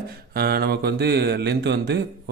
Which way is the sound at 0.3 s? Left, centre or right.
Right.